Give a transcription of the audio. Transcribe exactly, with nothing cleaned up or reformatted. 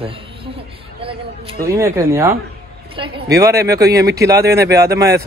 तो इवें कहनी। हाँ वीवर है मेरे को इवें मिट्टी ला देने पे आदम।